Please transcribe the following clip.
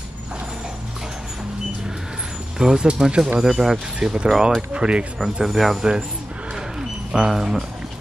There was a bunch of other bags too, but they're all like pretty expensive. They have this.